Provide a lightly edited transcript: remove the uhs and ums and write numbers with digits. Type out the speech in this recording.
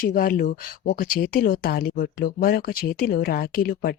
వాళ్ళు ఒక చేతిలో తాళిబొట్లు, మరొక చేతిలో రాఖీలు.